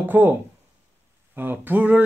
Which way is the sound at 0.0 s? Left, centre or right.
Right.